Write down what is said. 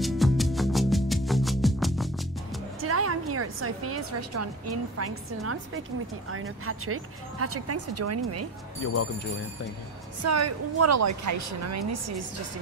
Today I'm here at Sophia's Restaurant in Frankston and I'm speaking with the owner, Patrick. Patrick, thanks for joining me. You're welcome, Julian. Thank you. So what a location. I mean, this is just